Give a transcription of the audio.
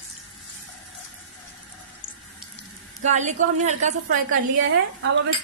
Garlic को हमने हल्का सा फ्राई कर लिया है। अब हम।